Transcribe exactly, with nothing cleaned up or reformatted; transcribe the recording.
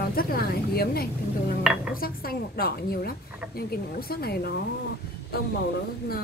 Nó rất là hiếm này, thường thường là ngũ sắc xanh hoặc đỏ nhiều lắm, nhưng cái ngũ sắc này nó tông màu nó.